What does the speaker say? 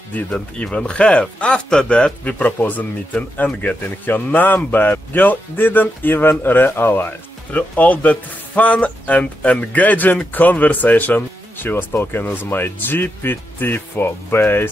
Didn't even have. After that, we proposed a meeting and getting her number. Girl didn't even realize. Through all that fun and engaging conversation, she was talking with my GPT-4 base.